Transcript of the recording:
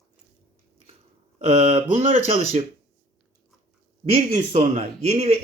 Bunlara çalışıp bir gün sonra yeni ve